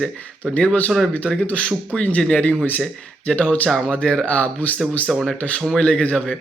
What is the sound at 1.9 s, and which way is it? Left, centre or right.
Speech, left.